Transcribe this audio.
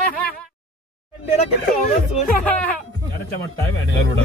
तेरा कितना होगा सोच। यार चमकता है मैंने।